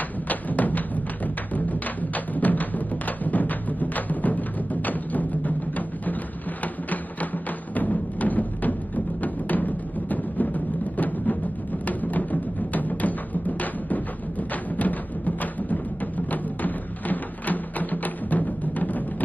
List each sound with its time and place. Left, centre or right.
0.3 s music: left
6.6 s printer: left
7.7 s music: left